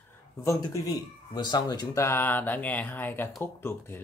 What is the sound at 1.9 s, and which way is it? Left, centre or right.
Speech, left.